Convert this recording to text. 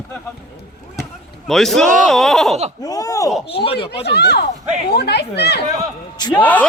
나이스! 오, 신발이가 빠졌는데? 오, 나이스!